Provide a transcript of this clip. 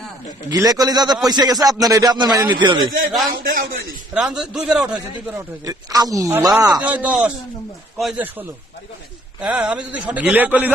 গিলে কলিজা তো পয়সা গেছে আপনার, এটা আপনার মানে নিতে হবে। রান দুইবার আউট হয়েছে, দুইবার আউট হয়েছে। আল্লাহ। হয় 10, কয় যে 16। হ্যাঁ, আমি যদি সঠিক গিলে কলিজা।